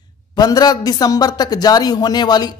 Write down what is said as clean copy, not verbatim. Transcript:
15 दिसंबर तक जारी होने वाली